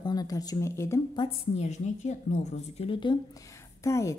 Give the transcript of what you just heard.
Onu tərcümə edim. Подснежники, Novruz gülüdür. Тает.